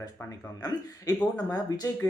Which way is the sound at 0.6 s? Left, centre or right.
Left.